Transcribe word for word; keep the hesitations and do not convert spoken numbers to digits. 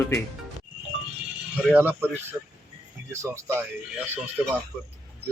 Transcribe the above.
होते. हरियाला परिषद ही जी संस्था आहे, या संस्थेमार्फत.